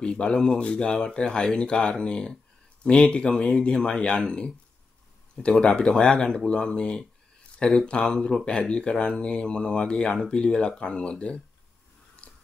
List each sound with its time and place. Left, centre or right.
0.0 s speech: centre